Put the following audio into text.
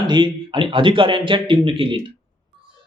गांधी आणि अधिकाऱ्यांच्या टीमनं केलीत.